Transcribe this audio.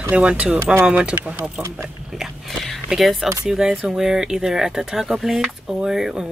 They went to, my mom went to go help them, but yeah. I guess I'll see you guys when we're either at the taco place or when